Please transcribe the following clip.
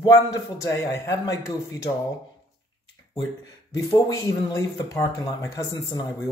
Wonderful day. I have my Goofie doll. Before we even leave the parking lot, my cousins and I, we